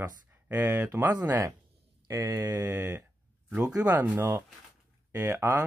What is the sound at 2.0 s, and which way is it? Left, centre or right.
Speech, right.